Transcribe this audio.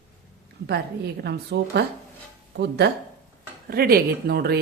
ಬರ್ರಿ, ಈಗ ನಮ್ಮ ಸೂಪ ಕುದ್ದ ರೆಡಿ ಆಗೈತೆ ನೋಡ್ರಿ.